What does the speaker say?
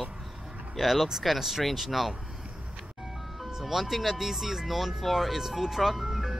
Yeah, it looks kind of strange now. So one thing that DC is known for is food truck.